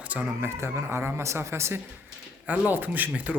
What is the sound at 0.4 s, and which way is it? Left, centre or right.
Speech, right.